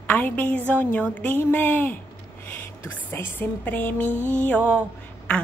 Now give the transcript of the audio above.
Hai bisogno di me, tu sei sempre mio.